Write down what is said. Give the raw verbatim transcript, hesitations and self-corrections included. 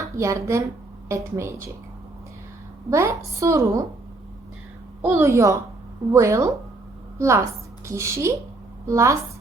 Yardım etmeyecek. Ve soru oluyor will plus kişi plus.